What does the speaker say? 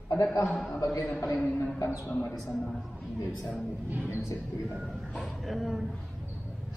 Adakah bagian yang paling menyenangkan selama di sana yang bisa diceritakan?